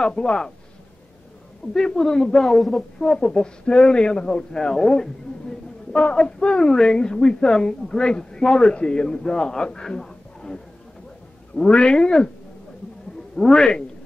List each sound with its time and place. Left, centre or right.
0.0 s a woman's voice: centre
1.7 s a woman's voice: centre
3.0 s a woman's voice: centre
11.7 s speech: centre
13.5 s a woman's voice: centre